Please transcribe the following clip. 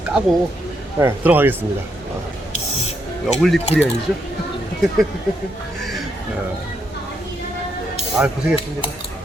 까고, 네, 들어가겠습니다. Ugly Korean이죠? 아, 고생했습니다.